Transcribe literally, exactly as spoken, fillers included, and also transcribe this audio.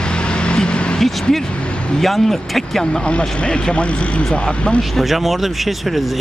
Hiçbir yanlı, tek yanlı anlaşmaya Kemalizm imza atmamıştır. Hocam orada bir şey söylediniz.